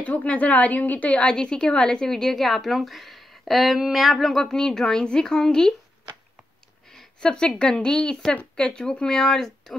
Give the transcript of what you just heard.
Book नज़र आ रही होंगी। तो आज इसी के हवाले से वीडियो के आप लोग मैं आप लोगों को अपनी ड्राइंग्स दिखाऊंगी, सबसे गंदी इस सब स्केचबुक में और।